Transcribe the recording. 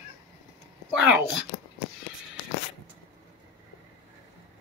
Wow.